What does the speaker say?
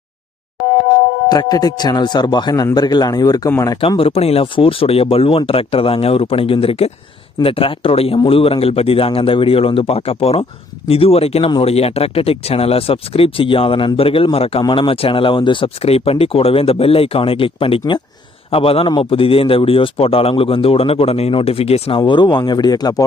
Tractor Tech channel சார்பாக நண்பர்கள் அனைவருக்கும் வணக்கம். விற்பனையில் ஃபோர்ஸுடைய பல்வான் டிராக்டர் தாங்க விற்பனைக்கு வந்திருக்கு. இந்த டிராக்டருடைய முழு விவரங்கள் பற்றி தாங்க அந்த வீடியோவில் வந்து பார்க்க போகிறோம். இது வரைக்கும் நம்மளுடைய டிராக்டர்டெக் சேனலை சப்ஸ்கிரைப் செய்யாத நண்பர்கள் மறக்காமல் நம்ம சேனலை வந்து சப்ஸ்கிரைப் பண்ணி கூடவே இந்த பெல் ஐக்கானை கிளிக் பண்ணிக்கங்க. அப்போ தான் நம்ம புதிதே இந்த வீடியோஸ் போட்டாலும் உங்களுக்கு வந்து உடனுக்குடனே நோட்டிஃபிகேஷனாக வரும். வாங்க வீடியோக்கில்.